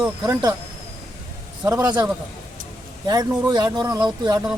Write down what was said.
Current ಸರಬರಾಜು ಆಗ್ಬೇಕು. 200, 240, 200.